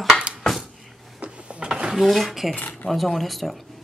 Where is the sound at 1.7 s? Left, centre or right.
Centre.